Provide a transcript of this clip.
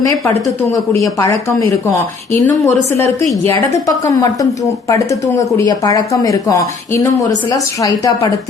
படுத்து தூங்கக்கூடிய பழக்கம் இருக்கும். இன்னும் ஒரு சிலருக்கு இடது பக்கம் மட்டும் படுத்து தூங்கக்கூடிய பழக்கம் இருக்கும். இன்னும் ஒரு சிலர் ஸ்ட்ரைட்டா படுத்து.